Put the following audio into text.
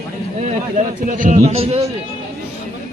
সবুজ।